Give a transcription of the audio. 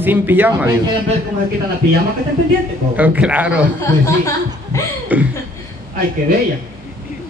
Sin pijama, digo. ¿Quieren ver cómo se quitan la pijama? Que estén pendientes. Oh, claro. Pues sí. Ay, qué bella.